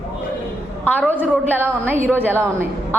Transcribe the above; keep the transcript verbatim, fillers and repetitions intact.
ఆ రోజు రోడ్లు ఎలా ఉన్నాయి, ఈ రోజు ఎలా ఉన్నాయి?